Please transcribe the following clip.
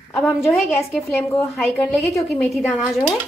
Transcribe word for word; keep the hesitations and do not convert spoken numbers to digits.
अब हम जो है गैस के फ्लेम को हाई कर लेंगे क्योंकि मेथी दाना जो है।